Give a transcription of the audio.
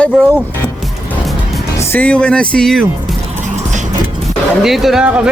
Hi, bro. See you when I see you. Andito na kami.